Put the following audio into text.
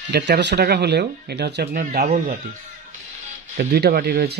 এটা 1300 টাকা হলেও এটা হচ্ছে আপনার ডাবল বাটি, এটা দুইটা বাটি রয়েছে।